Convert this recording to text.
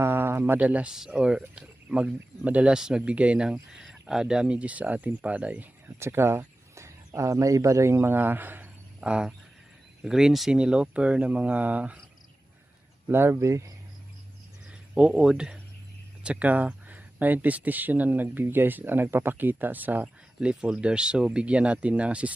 Madalas or madalas magbigay ng damages sa ating palay. At saka may iba rin mga green semi-looper na mga larvae, uod, at saka may infestation na nagpapakita sa leaf folder. So bigyan natin ng